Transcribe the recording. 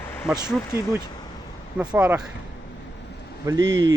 Маршрутки йдуть на фарах. Блін.